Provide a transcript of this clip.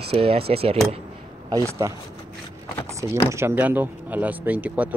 Se hace hacia arriba. Ahí está. Seguimos chambeando a las 24.